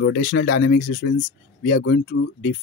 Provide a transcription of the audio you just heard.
Rotational dynamics, students, we are going to